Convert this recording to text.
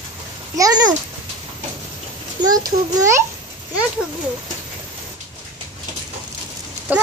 ल्याउनु, नथुक्नु है, नथुक्नु।